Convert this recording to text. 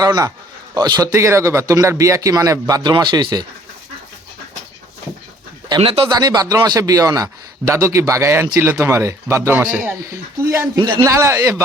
না, সত্যি করে কইবা, তোমরার বিয়া কি মানে ভাদ্র মাসে হয়েছে? এমনি তো জানি ভাদ্র মাসে বিয়ে না। দাদু কি বাগাই আনছিল তোমারে ভাদ্র মাসে? তুই আনছিলি। না না, এ।